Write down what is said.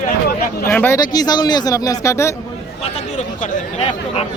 হ্যাঁ ভাই, এটা কি ছাগল নিয়েছেন আপনি আজকে হাটে?